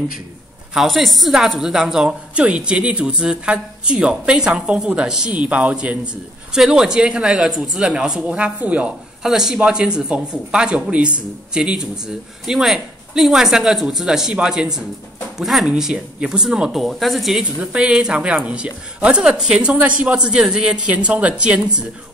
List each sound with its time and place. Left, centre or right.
0.7 s a woman's voice: centre
9.2 s a woman's voice: centre
17.4 s a woman's voice: centre